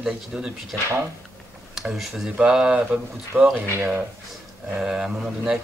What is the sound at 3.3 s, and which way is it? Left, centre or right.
Speech, right.